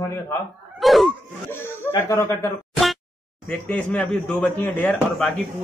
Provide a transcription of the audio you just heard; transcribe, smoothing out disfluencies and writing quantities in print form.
खाओ, कट करो कट करो। देखते हैं इसमें अभी दो बची हैं डेयर और बाकी।